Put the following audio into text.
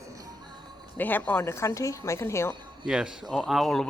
They have all the country, Michael Hill. Yes, all over.